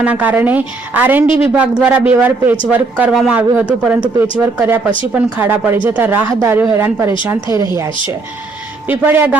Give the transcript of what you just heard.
કારણે આરએનડી વિભાગ દ્વારા બે વાર પેચવર્ક કરવામાં આવ્યું હતું, પરંતુ પેચવર્ક કર્યા પછી પણ ખાડા પડી જતા રાહદારીઓ હેરાન પરેશાન થઈ રહ્યા છે. પીપળિયા.